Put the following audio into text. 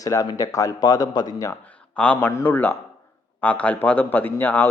സ്വലാമിന്റെ കാൽപാദം പതിഞ്ഞ ആ മണ്ണുള്ള ആ കാൽപാദം പതിഞ്ഞ ആ.